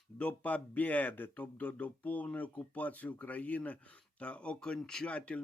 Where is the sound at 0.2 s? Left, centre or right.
Left.